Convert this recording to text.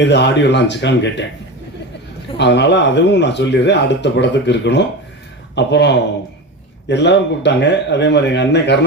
இது ஆடியோ லான்ச்சுக்கான்னு கேட்டேன். அதனால் அதுவும் நான் சொல்லிடுறேன், அடுத்த படத்துக்கு இருக்கணும். அப்புறம் எல்லாரும் கூப்பிட்டாங்க. அதே மாதிரி எங்கள் அண்ணன் கருணா.